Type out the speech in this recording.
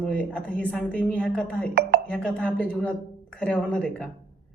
आता हे सांगते मी, ह्या कथा आहे, ह्या कथा आपल्या जीवनात खऱ्या होणार आहे का?